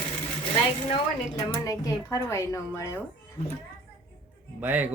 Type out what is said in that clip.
Bike ન હોય ને એટલે મને ક્યાંય ફરવાય ન મળે હો. બાઈક.